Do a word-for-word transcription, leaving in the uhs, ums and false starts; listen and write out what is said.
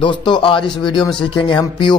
दोस्तों आज इस वीडियो में सीखेंगे हम पी ओ।